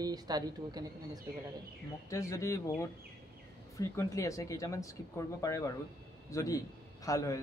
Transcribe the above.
ষ্টাডিটো কেনেকৈ মেনেজ কৰিব লাগে? মক টেষ্ট যদি বহুত ফ্ৰিকুৱেণ্টলি আছে, কেইটামান স্কিপ কৰিব পাৰে বাৰু, যদি ভাল হয়।